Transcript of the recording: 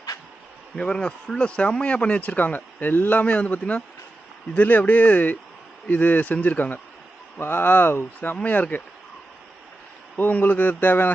இங்கே பாருங்க, ஃபுல்லாக செம்மையாக பண்ணி வச்சுருக்காங்க. எல்லாமே வந்து பார்த்திங்கன்னா இதுலேயே அப்படியே இது செஞ்சுருக்காங்க. வாவ், செம்மையாக இருக்குது. ஓ, உங்களுக்கு தேவையான.